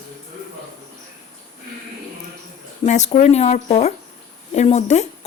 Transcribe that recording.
mash করে নেওয়ার পর এর মধ্যে